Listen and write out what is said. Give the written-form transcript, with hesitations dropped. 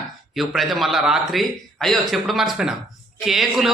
ఇప్పుడైతే మళ్ళీ రాత్రి, అయ్యో చెప్పుడు మర్చిపోయినా, కేకులు.